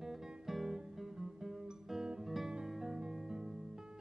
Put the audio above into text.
(no speech)